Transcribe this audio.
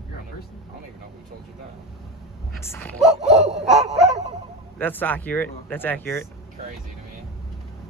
You're a person? I don't even know who told you that. That's accurate. That's accurate. Crazy to me.